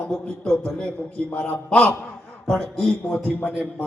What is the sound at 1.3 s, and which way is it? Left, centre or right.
Speech, left.